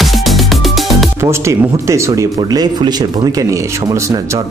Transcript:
পোস্টটি মুহূর্তেই ছড়িয়ে পড়লে পুলিশের ভূমিকা নিয়ে সমালোচনার ঝড়।